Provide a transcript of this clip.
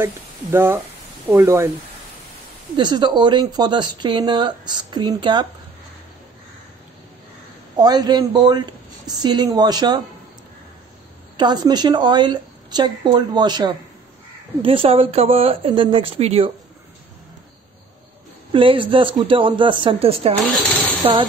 The old oil. This is the O-ring for the strainer screen cap, oil drain bolt, sealing washer, transmission oil check bolt washer. This I will cover in the next video. Place the scooter on the center stand. Start.